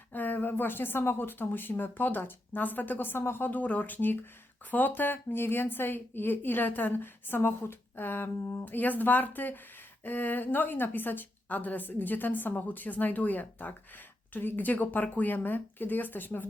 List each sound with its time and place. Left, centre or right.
0.1 s a woman's voice: left